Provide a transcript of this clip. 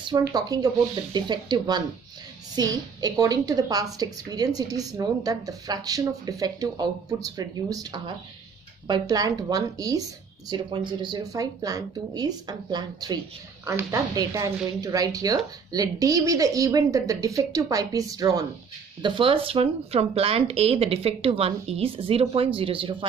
One talking about the defective one. See, according to the past experience, it is known that the fraction of defective outputs produced are by plant 1 is 0.005, plant 2 is, and plant 3. And that data I am going to write here. Let D be the event that the defective pipe is drawn. The first one from plant A, the defective one is 0.005.